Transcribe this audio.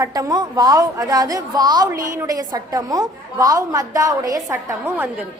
சட்டமும் வாவ், அதாவது வாவ் லீனுடைய சட்டமும் வாவ் மத்தாவுடைய சட்டமும் வந்திருக்கு.